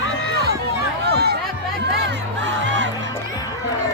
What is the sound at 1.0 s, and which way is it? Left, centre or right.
Music, right.